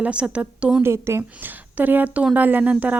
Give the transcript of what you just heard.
सतत तोंड येते. तर या तोंड आल्यानंतर.